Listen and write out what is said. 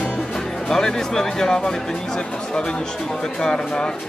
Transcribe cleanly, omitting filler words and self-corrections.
Za ledy jsme vydělávali peníze po staveništích, pekárnách.